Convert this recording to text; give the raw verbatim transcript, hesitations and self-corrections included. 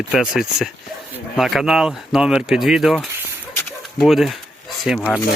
Підписуйтесь на канал, номер під відео буде. Всім гарного.